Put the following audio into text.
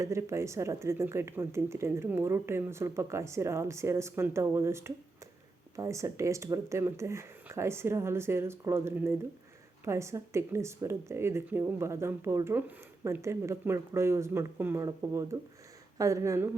ಆದರೆ ಪಾಯಸ ರಾತ್ರಿ ತನಕ ಇಟ್ಕೊಂಡು ತಿಂತೀರಿ ಅಂದರೆ ಮೂರು ಟೈಮು ಸ್ವಲ್ಪ ಕಾಯಿಸಿರೋ ಹಾಲು ಸೇರಿಸ್ಕೊತ ಹೋದಷ್ಟು ಪಾಯಸ ಟೇಸ್ಟ್ ಬರುತ್ತೆ. ಮತ್ತು ಕಾಯಿಸಿರೋ ಹಾಲು ಸೇರಿಸ್ಕೊಳ್ಳೋದ್ರಿಂದ ಇದು ಪಾಯಸ ತಿಕ್ನೆಸ್ ಬರುತ್ತೆ. ಇದಕ್ಕೆ ನೀವು ಬಾದಾಮ್ ಪೌಡ್ರು ಮತ್ತು ಮಿಲ್ಕ್ ಮೇಡ್ ಕೂಡ ಯೂಸ್ ಮಾಡ್ಕೊಂಡು ಮಾಡ್ಕೋಬೋದು. ಆದರೆ ನಾನು.